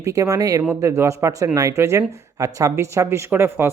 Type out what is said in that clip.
NPK মানে এর মধ্যে 10% নাইট্রোজেন আর 26-26 করে।